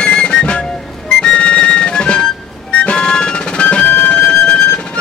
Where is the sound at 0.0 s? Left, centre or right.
Left.